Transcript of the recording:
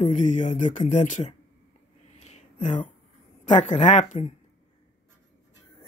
the condenser. Now, that could happen.